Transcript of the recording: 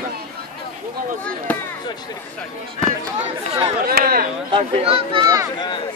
Так.